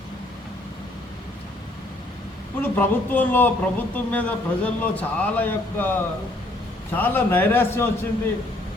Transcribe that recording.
ఇప్పుడు ప్రభుత్వం మీద ప్రజల్లో చాలా నైరాశ్యం వచ్చింది.